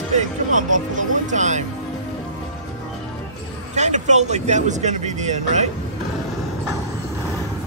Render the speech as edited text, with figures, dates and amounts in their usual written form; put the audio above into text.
Come on, Buffalo, one time. Kind of felt like that was going to be the end, right?